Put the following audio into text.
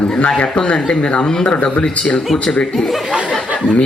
నాకు ఎట్టుందంటే మీరు అందరూ డబ్బులు ఇచ్చి ఇలా కూర్చోబెట్టి.